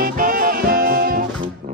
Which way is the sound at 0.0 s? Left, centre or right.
Right.